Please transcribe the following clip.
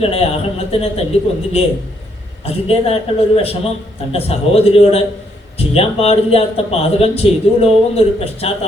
ആഹരണത്തിനെ തല്ലിക്കൊന്നില്ലേ, അതിന്റേതായിട്ടുള്ളൊരു വിഷമം, തന്റെ സഹോദരിയോട് ചെയ്യാൻ പാടില്ലാത്ത പാതകം ചെയ്തുല്ലോ എന്നൊരു.